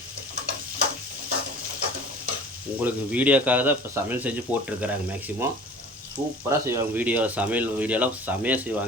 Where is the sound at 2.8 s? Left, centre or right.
Centre.